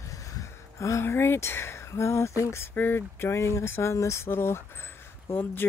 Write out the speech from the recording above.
All right, well, thanks for joining us on this little journey.